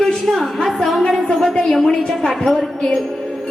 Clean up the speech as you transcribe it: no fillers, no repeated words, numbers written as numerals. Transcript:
कृष्ण हा सवंगड्यांसोबत त्या यमुनेच्या काठावर.